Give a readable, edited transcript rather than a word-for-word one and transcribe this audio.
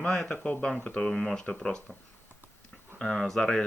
Немає такого банку, то ви можете просто.